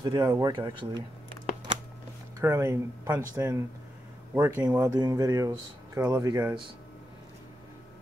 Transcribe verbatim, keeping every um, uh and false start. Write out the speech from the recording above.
Video at work actually. Currently punched in, working while doing videos, 'cause I love you guys.